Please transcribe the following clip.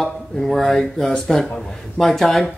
And where I spent my time.